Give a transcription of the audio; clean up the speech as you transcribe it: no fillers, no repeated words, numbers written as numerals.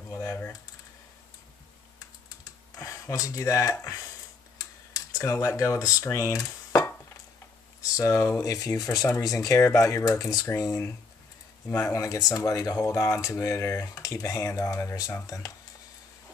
Whatever. Once you do that, it's going to let go of the screen. So if you for some reason care about your broken screen, you might want to get somebody to hold on to it or keep a hand on it or something.